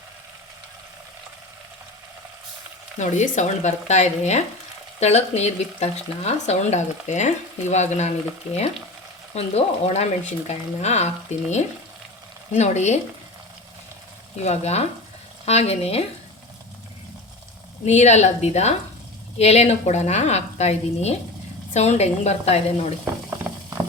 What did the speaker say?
ನೋಡಿ, ಸೌಂಡ್ ಬರ್ತಾ ಇದೆ. ತಳಕ್ಕೆ ನೀರು ಬಿದ್ದ ತಕ್ಷಣ ಸೌಂಡ್ ಆಗುತ್ತೆ. ಇವಾಗ ನಾನು ಇದಕ್ಕೆ ಒಂದು ಒಣ ಮೆಣಸಿನ್ಕಾಯನ್ನು ಹಾಕ್ತೀನಿ ನೋಡಿ. ಇವಾಗ ಹಾಗೆಯೇ ನೀರಲ್ಲಿ ಅದ್ದಿದ ಎಲೆನೂ ಕೂಡ ಹಾಕ್ತಾಯಿದ್ದೀನಿ. ಸೌಂಡ್ ಹೆಂಗೆ ಬರ್ತಾಯಿದೆ ನೋಡಿ.